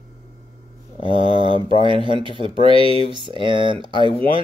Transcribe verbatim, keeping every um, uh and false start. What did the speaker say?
Uh, Brian Hunter for the Braves. And I want